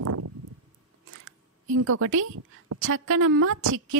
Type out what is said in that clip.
ఇంకొకటి చక్కనమ్మ చిక్కి.